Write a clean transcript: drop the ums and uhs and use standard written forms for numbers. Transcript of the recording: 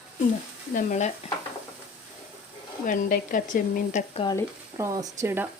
നമ്മളെ വെണ്ടയ്ക്ക ചെമ്മീൻ തക്കാളി റോസ്റ്റ് ഇടാം.